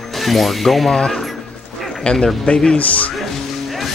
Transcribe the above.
More Gohma and their babies.